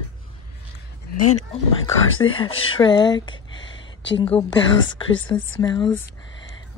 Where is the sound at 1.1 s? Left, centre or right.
Left.